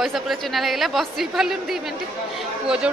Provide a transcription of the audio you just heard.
ପଇସା ପୁରା ଚୁନା ଲାଗିଲା, ବସି ପାରିଲୁନି 2 ମିନିଟ୍। ପୁଅ ଯୋଉ।